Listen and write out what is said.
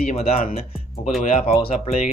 දාන්න. මොකද ඔයා පවර් සප්ලයි.